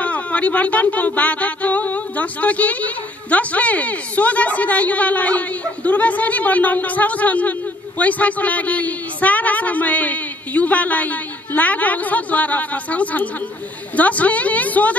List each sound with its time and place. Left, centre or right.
0.0 s a woman's voice: left